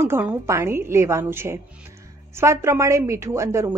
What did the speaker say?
ઘણું પાણી લેવાનું છે. સ્વાદ પ્રમાણે મીઠું અંદર.